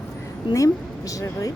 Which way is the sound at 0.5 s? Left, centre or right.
Left.